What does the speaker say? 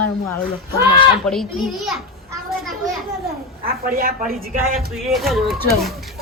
હું આળો લગભગ મસામ પડી હતી. આ પડી, આ પડી જગ્યાએ તું એ તો. ચલ.